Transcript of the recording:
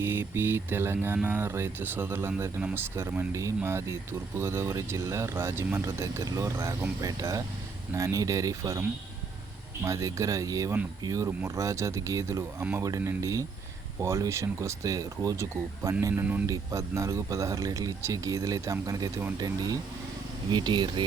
AP Telangana రైతు సోదరులందరికీ నమస్కారం అండి. మాది తూర్పుగోదావరి జిల్లా రాజమండ్రి దగ్గరలో రాగంపేట నాని డైరీ ఫారం. మా దగ్గర A1 pure Murrah జాతి గేదెలు అమ్మబడినండి. పాలు విషయానికి వస్తే రోజుకు 12 నుండి 14, 16 లీటర్లు ఇచ్చే గేదెలు అయితే అమ్మకానికి అయితే ఉంటాయండి. వీటి